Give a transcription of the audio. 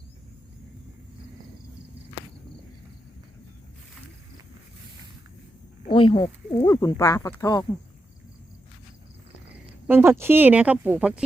โอ้ยหกอุ้ยปุ่นปลาฟักทอง เบิ่งผักชีเนี่ยเขาปลูกผักชี